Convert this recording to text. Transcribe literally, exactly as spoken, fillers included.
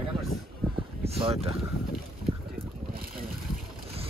ছয়টা।